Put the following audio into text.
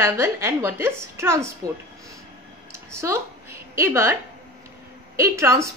Travel and what is transport. So এবার এই।